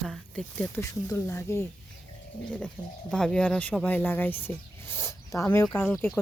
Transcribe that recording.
দেখতে এত সুন্দর লাগে। এই যে দেখেন ভাবিয়ারা সবাই লাগাইছে। তো আমিও কালকে।